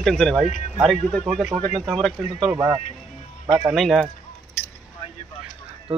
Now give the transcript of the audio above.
Tension है भाई, हर एक जीते तोहके टेंशन, हमरा टेंशन थोड़ा बा का नहीं ना। तो।